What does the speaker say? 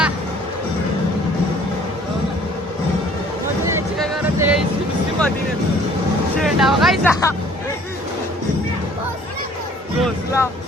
याची काय करत आहे? नुसती मध्ये शेंडा बघायचा घोसला.